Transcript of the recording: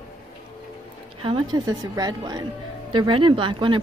How much is this red one? The red and black one I